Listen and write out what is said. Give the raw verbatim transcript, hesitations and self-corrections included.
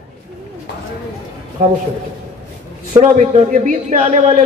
खामोश हो। सुनो भी तो ये बीच में आने वाले।